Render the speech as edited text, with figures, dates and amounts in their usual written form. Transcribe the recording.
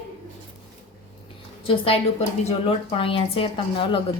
જો સાઈડ ઉપર બીજો લોટ પણ અહીંયા છે, તમને અલગ જ.